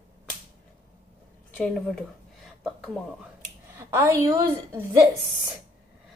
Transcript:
Which I never do. But come on. I use this.